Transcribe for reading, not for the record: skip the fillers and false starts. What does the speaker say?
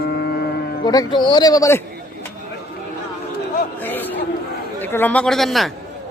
ওটা একটু, ওরে বাবারে, একটু লম্বা করে দেন না।